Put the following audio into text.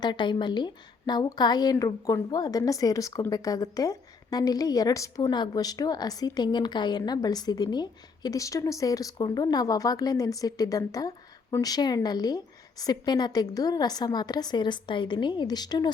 ಟೈಮಲ್ಲಿ ನಾವು ಕಾಯಿ ಏನು ರುಬ್ಕೊಂಡ್ವೋ ಅದನ್ನು ಸೇರಿಸ್ಕೊಬೇಕಾಗುತ್ತೆ. ನಾನಿಲ್ಲಿ 2 ಸ್ಪೂನ್ ಆಗುವಷ್ಟು ಹಸಿ ತೆಂಗಿನಕಾಯಿಯನ್ನು ಬಳಸಿದ್ದೀನಿ. ಇದಿಷ್ಟನ್ನು ಸೇರಿಸ್ಕೊಂಡು ನಾವು ಆವಾಗಲೇ ನೆನೆಸಿಟ್ಟಿದ್ದಂಥ ಹುಣಸೆ ಹಣ್ಣಲ್ಲಿ ಸಿಪ್ಪೆನ ತೆಗೆದು ರಸ ಮಾತ್ರ ಸೇರಿಸ್ತಾ ಇದ್ದೀನಿ. ಇದಿಷ್ಟನ್ನು.